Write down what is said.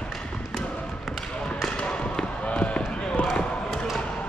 对。